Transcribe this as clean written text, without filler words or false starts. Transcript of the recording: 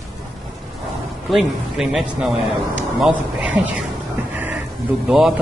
Playmat não, é mousepad do Dota.